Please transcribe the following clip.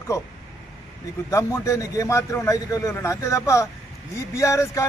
నీకు దమ్ముంటే నీకు ఏమాత్రం నైతిక విలువలు అంతే తప్ప ఈ బీఆర్ఎస్.